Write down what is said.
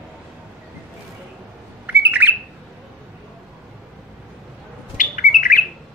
(no speech)